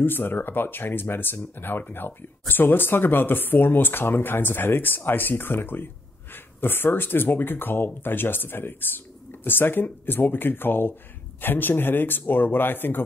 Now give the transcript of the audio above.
Newsletter about Chinese medicine and how it can help you. So let's talk about the four most common kinds of headaches I see clinically. The first is what we could call digestive headaches. The second is what we could call tension headaches, or what I think of